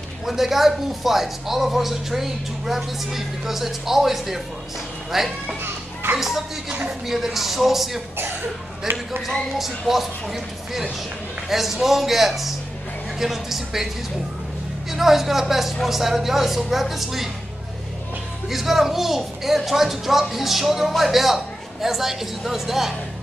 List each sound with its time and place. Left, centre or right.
0.2 s speech: centre
6.7 s speech: centre
7.1 s speech: centre
9.6 s speech: centre
14.9 s speech: centre
18.5 s speech: centre